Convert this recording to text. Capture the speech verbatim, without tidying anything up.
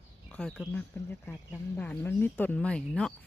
ข้อยก็มักบรรยากาศหลังบ้านมันมีต้นไม้เนาะ